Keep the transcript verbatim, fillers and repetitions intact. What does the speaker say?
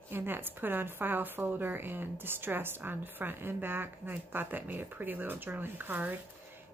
And that's put on file folder and distressed on front and back. And I thought that made a pretty little journaling card.